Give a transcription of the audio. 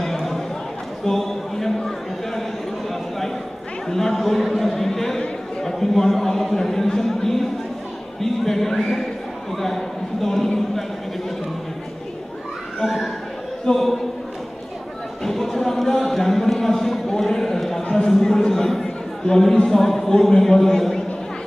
So we have prepared a little slide. Will not go into much detail, but we want all of your attention. Please, please pay attention so that this is the only few times we get to communicate. Okay, so এবছর আমরা জানুয়ারি মাসে বোর্ডের যাত্রা শুরু করেছিলাম। We already saw four members.